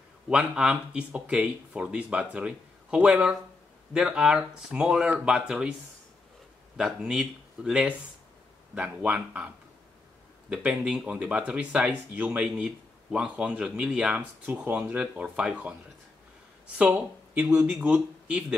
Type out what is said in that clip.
1 amp is okay for this battery. However, there are smaller batteries that need less than 1 amp. Depending on the battery size, you may need 100 milliamps, 200 or 500. So it will be good if the